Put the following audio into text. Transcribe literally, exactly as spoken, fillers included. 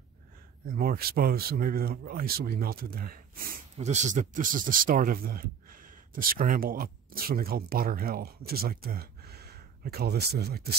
And more exposed, so maybe the ice will be melted there. But this is the this is the start of the the scramble up something called Butter Hill, which is like the, I call this the, like the